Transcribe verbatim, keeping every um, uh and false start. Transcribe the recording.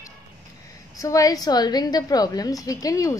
So while solving the problems, we can use.